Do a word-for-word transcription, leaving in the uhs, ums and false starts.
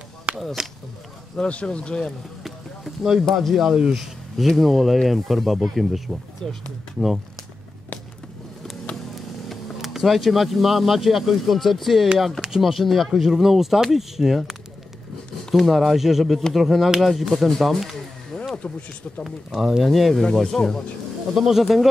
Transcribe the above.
Zaraz, tam, zaraz się rozgrzejemy. No i badzi, ale już żygnął olejem, korba bokiem wyszła. Coś ty. No. Słuchajcie, macie, ma, macie jakąś koncepcję, jak, czy maszyny jakoś równo ustawić, czy nie? Tu na razie, żeby tu trochę nagrać i potem tam. No ja to musisz to tam A ja nie wiem właśnie. organizować. No to może ten